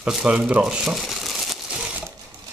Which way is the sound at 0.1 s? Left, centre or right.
Centre.